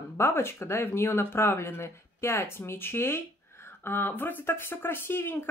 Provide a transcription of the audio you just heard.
Бабочка, да, и в нее направлены 5 мечей. Вроде так все красивенько.